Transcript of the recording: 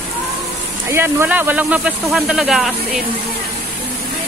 Ayan, wala. Walang mapwestuhan talaga as in.